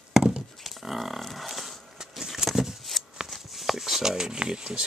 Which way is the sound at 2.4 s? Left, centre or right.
Right.